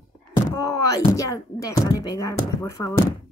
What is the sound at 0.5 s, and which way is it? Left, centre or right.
Speech, centre.